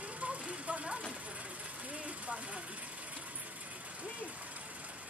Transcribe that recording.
Big banana. Big banana. Big.